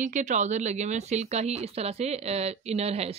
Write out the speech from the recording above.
के ट्राउज़र लगे हुए हैं, सिल्क का ही इस तरह से इनर है।